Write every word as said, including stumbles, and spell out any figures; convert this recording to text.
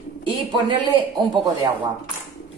Y ponerle un poco de agua.